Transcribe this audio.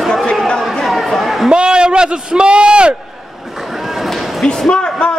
Got taken down again. Mario, wrestle smart! Be smart, Mario.